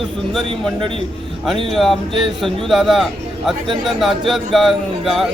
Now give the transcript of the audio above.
सुंदर ही मंडळी आणि आमचे संजू दादा अत्यंत नाचत गा गा.